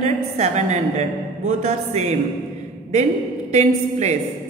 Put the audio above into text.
700, both are same. Then tens place.